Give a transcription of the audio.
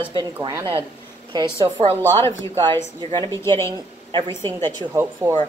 Has been granted. Okay, so for a lot of you guys, you're going to be getting everything that you hope for.